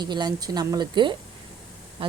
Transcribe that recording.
இன்றைக்கி லஞ்சு நம்மளுக்கு.